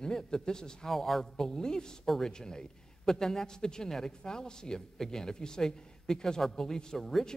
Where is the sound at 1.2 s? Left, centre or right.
Centre.